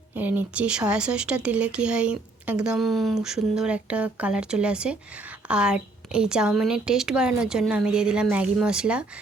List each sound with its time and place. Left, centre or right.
0.2 s speech: centre